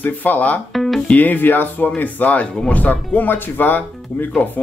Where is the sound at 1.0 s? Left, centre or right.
Left.